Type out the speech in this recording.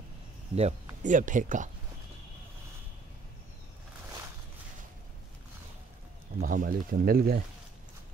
ले ये फेंका, वहाँ वाले तो मिल गए।